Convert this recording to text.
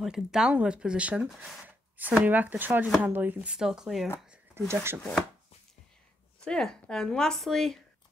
Like a downward position, so when you rack the charging handle, you can still clear the ejection port. So yeah, and lastly,